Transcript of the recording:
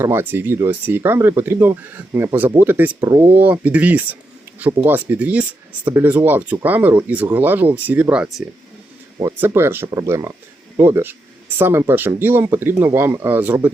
Інформації, відео з цієї камери, потрібно позаботитись про підвіс, щоб у вас підвіс стабілізував цю камеру і зглажував всі вібрації. От, це перша проблема. Тобі ж, самим першим ділом потрібно вам зробити.